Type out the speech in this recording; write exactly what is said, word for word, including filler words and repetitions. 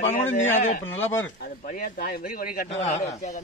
பண்ண நீ அதை நல்லா பாரு. அது படியா தாய் மாதிரி கொடி கட்டுவாங்க.